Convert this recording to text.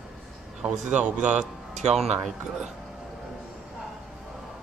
好吃到我不知道要挑哪一个了。